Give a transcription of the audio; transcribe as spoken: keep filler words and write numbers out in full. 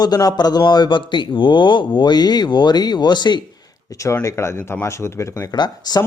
సంబోధన ప్రథమ విభక్తి ఓ, ఓయి, ఓరి, ఓసి. చూడండి ఇక్కడ, దీని తమాషా గుర్తుపెట్టుకుని ఇక్కడ.